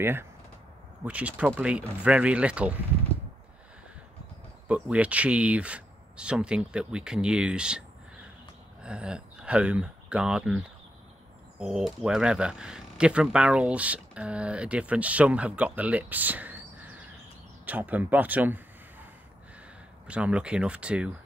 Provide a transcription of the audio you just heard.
Which is probably very little, but we achieve something that we can use home, garden or wherever. Different barrels are different. Some have got the lips top and bottom, but I'm lucky enough to